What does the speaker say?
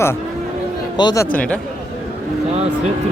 কত চাচ্ছেন এটা?